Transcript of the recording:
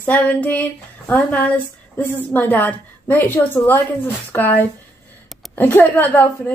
17. I'm Alice, this is my dad. Make sure to like and subscribe and click that bell for